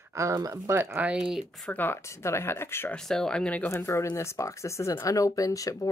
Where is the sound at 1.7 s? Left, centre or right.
Left.